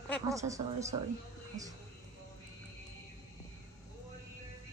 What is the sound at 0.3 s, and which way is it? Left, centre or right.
Speech, centre.